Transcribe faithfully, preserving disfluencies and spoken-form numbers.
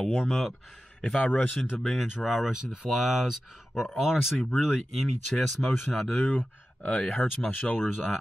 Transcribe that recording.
Warm up. If I rush into bench or I rush into flies, or honestly really any chest motion I do, uh, it hurts my shoulders. I,